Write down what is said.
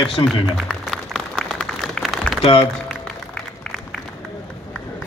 Epsom Junior. Tad.